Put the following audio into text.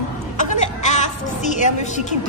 I'm gonna ask CM if she can